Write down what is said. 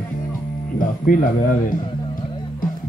La fila, ¿verdad?